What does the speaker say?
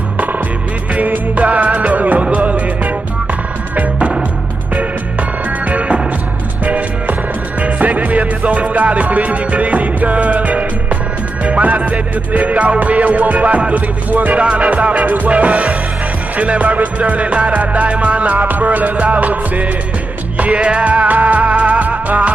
Everything gone down your gully. Say great sounds got a greedy, greedy girl. Man, I said you take away over to the four corners of the world. She never return it, not a diamond or pearl, as I would say. Yeah.